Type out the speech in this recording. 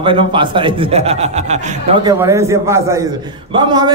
Pues no pasa, dice. No, que por eso sí pasa, dice. Vamos a ver.